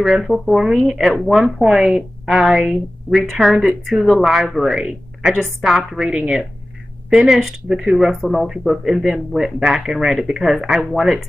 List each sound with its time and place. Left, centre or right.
0.0 s a woman's voice: centre
6.0 s speech: centre